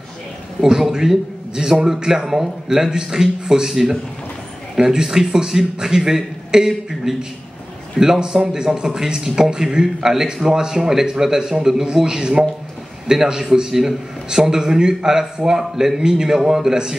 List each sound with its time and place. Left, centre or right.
0.6 s a man's voice: centre